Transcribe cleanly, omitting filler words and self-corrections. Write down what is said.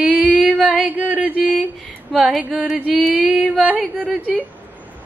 Waheguru ji, Waheguru ji, Waheguru ji.